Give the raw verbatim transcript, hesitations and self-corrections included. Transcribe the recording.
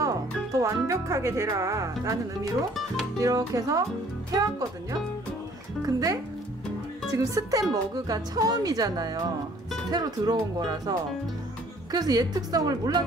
더 완벽하게 되라 라는 의미로 이렇게 해서 해왔거든요. 근데 지금 스텐 머그가 처음이잖아요. 새로 들어온 거라서. 그래서 얘 특성을 몰랐.